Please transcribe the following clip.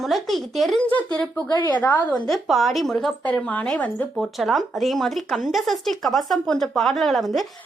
நம்மளுக்கு தெரிஞ்ச திருப்புகழ் ஏதாவது வந்து பாடி முருகப்பெருமானை வந்து போற்றலாம். அதே மாதிரி கந்த சஷ்டி கவசம் போன்ற பாடல்களை வந்து